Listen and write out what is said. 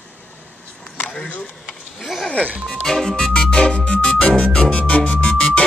Yeah.